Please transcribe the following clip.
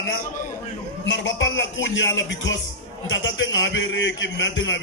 Mara ba palela ko nyala because ntata teng ga a bereke, mme a teng a.